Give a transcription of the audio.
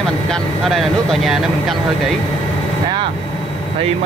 Mình canh ở đây là nước tòa nhà nên mình canh hơi kỹ. Thì.